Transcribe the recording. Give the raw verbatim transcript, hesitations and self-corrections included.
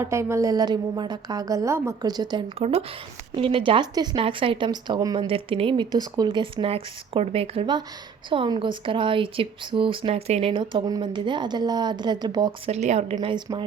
ಟೈಮಲ್ಲೆಲ್ಲ ರಿಮೂವ್ ಮಾಡೋಕ್ಕಾಗಲ್ಲ ಮಕ್ಕಳ ಜೊತೆ ಅಂದ್ಕೊಂಡು. ಇನ್ನು ಜಾಸ್ತಿ ಸ್ನ್ಯಾಕ್ಸ್ ಐಟಮ್ಸ್ ತೊಗೊಂಬಂದಿರ್ತೀನಿ. ಮಿತು ಸ್ಕೂಲ್ಗೆ ಸ್ನ್ಯಾಕ್ಸ್ ಕೊಡಬೇಕಲ್ವ, ಸೊ ಅವನಿಗೋಸ್ಕರ ಈ ಚಿಪ್ಸು, ಸ್ನ್ಯಾಕ್ಸ್ ಏನೇನೋ ತೊಗೊಂಡು ಬಂದಿದ್ದೆ. ಅದೆಲ್ಲ ಅದರದ್ರ ಬಾಕ್ಸಲ್ಲಿ ಆರ್ಗನೈಸ್ ಮಾಡಿ.